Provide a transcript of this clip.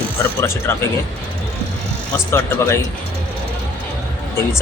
भरपूर अशी ट्रॅफिक आहे. मस्त वाटतं बघा ही देवीचा.